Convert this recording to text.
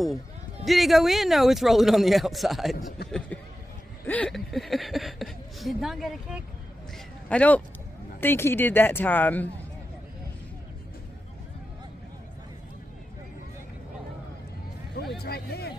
Did it go in? No, it's rolling on the outside. Did Don get a kick? I don't think he did that time. Oh, it's right there.